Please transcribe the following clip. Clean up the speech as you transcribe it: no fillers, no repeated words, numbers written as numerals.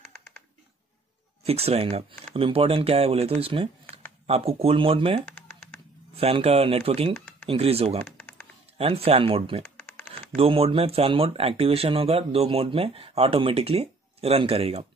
Fix रहेगा। अब important क्या है बोले तो इसमें आपको कूल मोड में फैन का नेटवर्किंग इंक्रीज होगा and fan mode में, दो मोड में fan mode activation होगा, दो मोड में ऑटोमेटिकली रन करेगा।